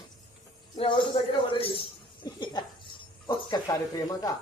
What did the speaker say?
నీ అవసరం దగ్గర పడదు. ఒక్కసారి ప్రేమగా.